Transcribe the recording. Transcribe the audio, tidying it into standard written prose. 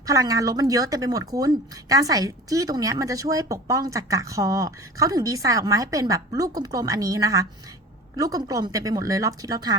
พลังงานลบมันเยอะเต็มไปหมดคุณ การใส่จี้ตรงเนี้ยมันจะช่วยปกป้องจักระคอ เขาถึงดีไซน์ออกมาให้เป็นแบบลูกกลมๆอันนี้นะคะ ลูกกลมๆเต็มไปหมดเลยรอบทิศรอบทาง